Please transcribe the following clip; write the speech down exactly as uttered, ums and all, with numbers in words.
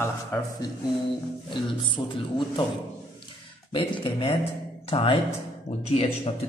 على حرف ال O، الصوت ال O الطويل. بقية الكلمات tight، وال G H ما.